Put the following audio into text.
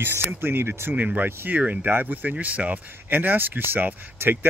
You simply need to tune in right here and dive within yourself and ask yourself, take that.